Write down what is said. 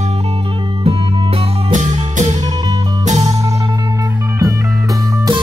(no speech)